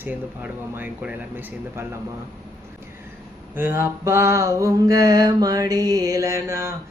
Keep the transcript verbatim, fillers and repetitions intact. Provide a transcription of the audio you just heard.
சேர்ந்து பாடுவோமா? என் கூட எல்லாருமே சேர்ந்து பாடலாமா? அப்பா உங்க மடியில நான்.